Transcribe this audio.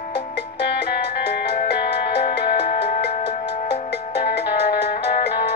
(no speech)